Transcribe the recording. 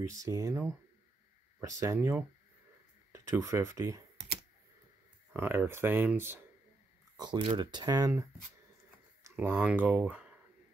Briseño to 250. Eric Thames, clear to 10. Longo.